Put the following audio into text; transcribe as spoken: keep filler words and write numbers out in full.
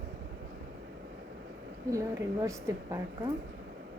ఇలా రివర్స్ తిప్పాక.